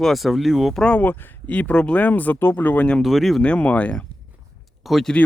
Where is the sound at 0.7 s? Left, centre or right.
Centre.